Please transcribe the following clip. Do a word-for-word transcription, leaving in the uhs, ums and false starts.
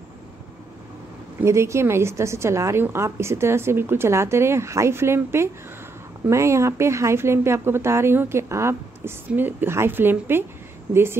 ये देखिए मैं जिस तरह से चला रही हूँ, आप इसी तरह से बिल्कुल चलाते रहिए हाई फ्लेम पे। मैं यहाँ पे हाई फ्लेम पे आपको बता रही हूँ कि आप इसमें हाई फ्लेम पे देसी।